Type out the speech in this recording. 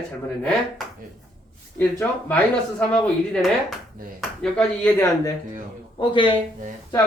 잘못했네. 예. 이랬죠? 마이너스 3하고 1이 되네. 네. 여기까지 이해돼 안 돼? 돼요. 오케이. 네. 자.